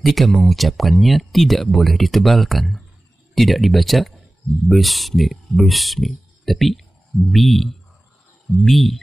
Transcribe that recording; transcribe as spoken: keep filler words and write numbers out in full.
Ketika mengucapkannya tidak boleh ditebalkan. Tidak dibaca bismi, bismi, tapi bi, bi.